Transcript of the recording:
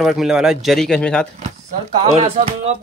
Work मिलने वाला है जरी के इसमें साथ। सर काम ऐसा दूंगा।